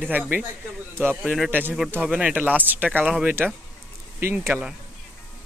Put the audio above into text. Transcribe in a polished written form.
থাকবে, তো আপনার জন্য টেনশন করতে হবে না। এটা লাস্ট একটা কালার হবে, এটা পিঙ্ক কালার।